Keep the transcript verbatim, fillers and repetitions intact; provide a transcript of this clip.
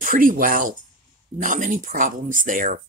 pretty well. Not many problems there.